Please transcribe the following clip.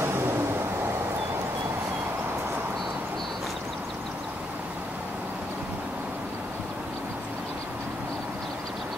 (no speech)